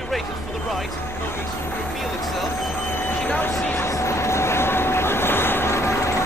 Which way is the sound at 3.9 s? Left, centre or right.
Left.